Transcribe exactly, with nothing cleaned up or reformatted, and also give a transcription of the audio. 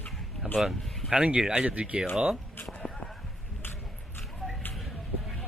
한번 가는 길 알려드릴게요.